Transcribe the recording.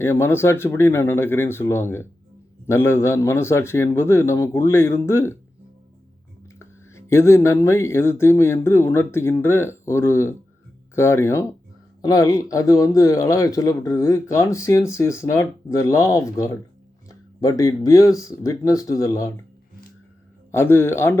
என் மனசாட்சிப்படி நான் நடக்கிறேன்னு சொல்லுவாங்க. நல்லதுதான். மனசாட்சி என்பது நமக்குள்ளே இருந்து எது நன்மை எது தீமை என்று உணர்த்துகின்ற ஒரு காரியம். ஆனால் அது அழகாக சொல்லப்பட்டிருக்குது, Conscience is not the law of God, but it bears witness to the Lord. அது ஆண்டவர்.